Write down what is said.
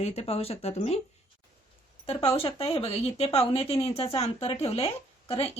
इथे पाहू शकता तुम्ही. तर पाहू शकता, हे बघा, इथे 2.75 इंचाचं अंतर ठेवलंय, कारण.